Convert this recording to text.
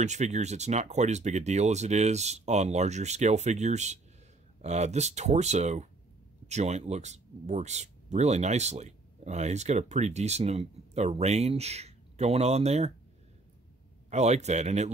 Inch figures, it's not quite as big a deal as it is on larger scale figures. This torso joint works really nicely. He's got a pretty decent range going on there. I like that, and it